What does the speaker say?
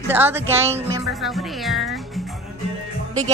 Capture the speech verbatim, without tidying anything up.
The other gang members over there. The